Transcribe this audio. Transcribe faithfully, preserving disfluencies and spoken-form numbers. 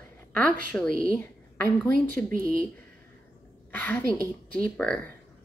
Actually, I'm going to be having a deeper